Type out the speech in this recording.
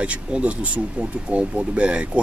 Ondasdosul.com.br.